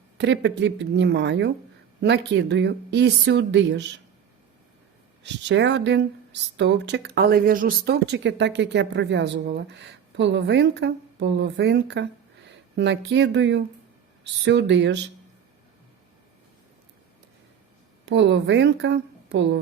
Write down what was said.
Три петлі піднімаю, накидую і сюди ж ще один стовпчик, але в'яжу стовпчики так, як я пров'язувала. Половинка, половинка, накидую сюди ж. Половинка, половинка.